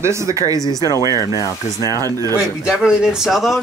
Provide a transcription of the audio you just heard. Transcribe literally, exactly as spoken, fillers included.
This is the craziest. Gonna wear them now, because now it doesn't. Wait, we definitely didn't sell those?